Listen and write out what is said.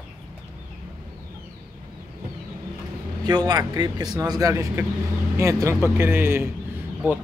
Que eu lacrei, porque senão as galinhas ficam entrando pra querer botar.